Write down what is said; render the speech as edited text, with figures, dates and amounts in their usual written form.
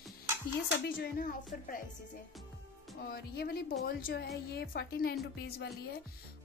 ये सभी जो है ना ऑफर प्राइसेस है। और ये वाली बॉल जो है ये 49 रुपीज़ वाली है।